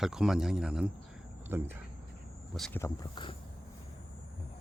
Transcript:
달콤한 향이 나는 포도입니다. 머스켓 암브로크.